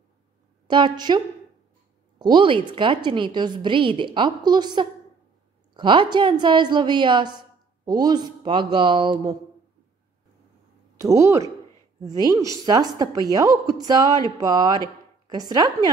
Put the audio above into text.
Taču, kolīdz kaķenīte uz brīdi apklusa, kaķēns aizlavījās uz pagalmu. Tur viņš sastapa jauku cāļu pāri, kas ratņā.